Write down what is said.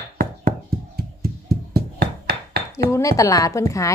อยู่ในตลาดเพิ่นขาย